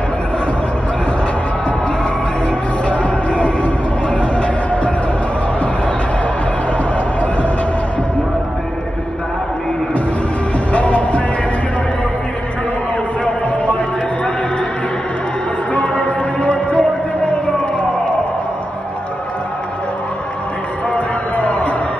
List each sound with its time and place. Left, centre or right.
2.9 s music: left
10.7 s music: left
15.7 s music: left
20.9 s music: left